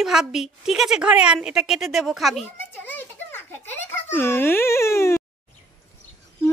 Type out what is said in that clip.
ভাববি। ঠিক আছে, ঘরে আন, এটা কেটে দেবো, খাবি। চলো এটাকে মাখা করে খাবো।